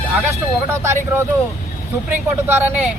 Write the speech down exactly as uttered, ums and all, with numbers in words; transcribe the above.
August ఒకటో తారీఖు రోజు సుప్రీంకోర్టు ద్వారానే.